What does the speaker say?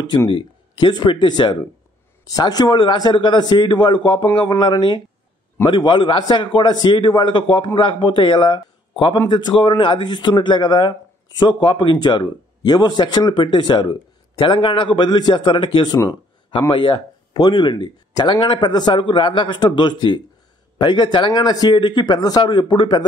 వచ్చింది, కేసు పెట్టేశారు. సాక్షి వాళ్ళు రాశారు కదా సిఐడి వాళ్ళు కోపంగా ఉన్నారని. మరి వాళ్ళు రాశాక కూడా సిఐడి వాళ్లకు కోపం రాకపోతే ఎలా? కోపం తెచ్చుకోవాలని ఆదేశిస్తున్నట్లే కదా. సో కోపగించారు, ఏవో సెక్షన్లు పెట్టేశారు. తెలంగాణకు బదిలీ చేస్తారట కేసును. అమ్మయ్యా పోనీలండి. తెలంగాణ పెద్దసారుకు రాధాకృష్ణ దోస్తి. పైగా తెలంగాణ సిఐడికి పెద్దసారు ఎప్పుడూ పెద్ద.